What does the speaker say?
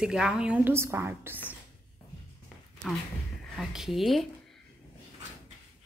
Cigarro em um dos quartos. Ó, aqui.